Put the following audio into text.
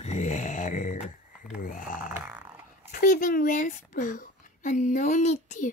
Freezing winds blew, but no need to.